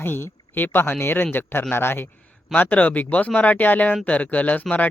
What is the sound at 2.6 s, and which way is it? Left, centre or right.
Speech, left.